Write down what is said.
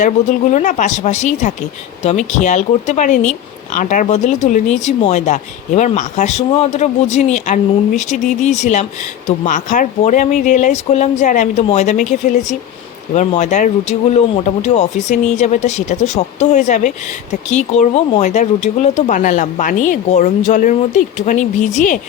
বোতলগুলো না পাশাপাশিই থাকে, তো আমি খেয়াল করতে পারিনি, আটার বদলে তুলে নিয়েছি ময়দা। এবার মাখার সময় অতটা বুঝিনি আর নুন মিষ্টি দিয়ে দিয়েছিলাম। তো মাখার পরে আমি রিয়েলাইজ করলাম যে আরে আমি তো ময়দা মেখে ফেলেছি। এবার ময়দার রুটিগুলো মোটামুটি অফিসে নিয়ে যাবে, তা সেটা তো শক্ত হয়ে যাবে। তা কী করব, ময়দার রুটিগুলো তো বানালাম, বানিয়ে গরম জলের মধ্যে একটুখানি ভিজিয়ে।